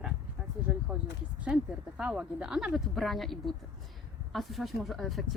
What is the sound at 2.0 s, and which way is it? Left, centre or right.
Speech, centre.